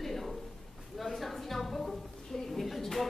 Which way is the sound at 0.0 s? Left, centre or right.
Centre.